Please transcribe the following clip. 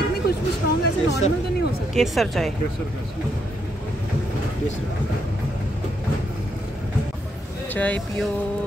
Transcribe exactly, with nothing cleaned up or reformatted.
इतनी खुशबू स्ट्रॉन्ग ऐसे नॉर्मल तो नहीं हो सकती। केसर चाय, चाय पियो।